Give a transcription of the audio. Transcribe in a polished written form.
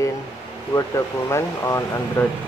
Word document on Android.